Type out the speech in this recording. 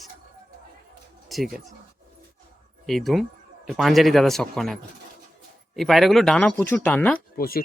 ঠিক আছে। এই দুম পাঞ্জারি দাদা শখ করেন এখন। এই পায়রাগুলো ডানা প্রচুর টান না? প্রচুর।